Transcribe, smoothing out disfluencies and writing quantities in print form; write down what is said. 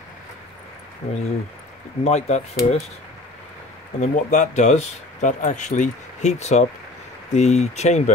When you ignite that first, and then what that does, that actually heats up the chamber.